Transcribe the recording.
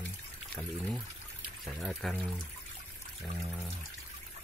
Kali ini saya akan